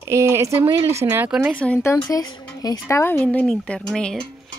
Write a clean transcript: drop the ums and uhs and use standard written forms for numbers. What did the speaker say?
Estoy muy ilusionada con eso. Entonces estaba viendo en internet.